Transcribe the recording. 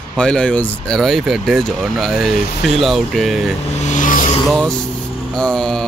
While I was arrived at Daejeon, I fill out a lost.